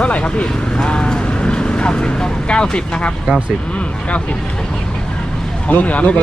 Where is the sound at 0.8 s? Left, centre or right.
Left.